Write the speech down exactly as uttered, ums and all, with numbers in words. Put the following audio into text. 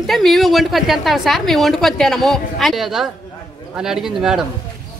అంటే మేము వండుకొని తింటాం సార్, మేము వండుకొని తినము లేదా అని అడిగింది మేడం.